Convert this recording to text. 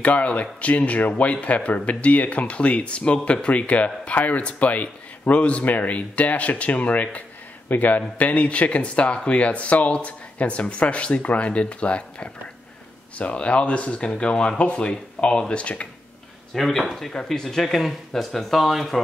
Garlic, ginger, white pepper, Badia Complete, smoked paprika, Pirate's Bite, rosemary, dash of turmeric. We got Benny chicken stock, we got salt, and some freshly grinded black pepper. So all this is gonna go on, hopefully, all of this chicken. So here we go. Take our piece of chicken that's been thawing for